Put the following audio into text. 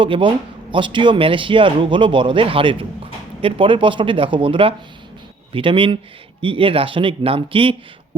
এবং অস্টিওম্যালেশিয়া রোগ হলো বড়দের হাড়ের রোগ। এর পরের প্রশ্নটি দেখো বন্ধুরা, ভিটামিন ই এর রাসায়নিক নাম কি?